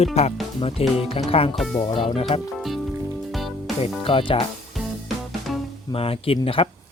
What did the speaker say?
ชผักมาเทข้างๆขอบบ่อเรานะครับ เป็ดก็จะ มากินนะครับ